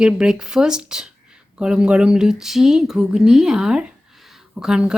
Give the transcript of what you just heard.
Breakfast গরম গরম লুচি, ঘুগনি আর ওখানকার।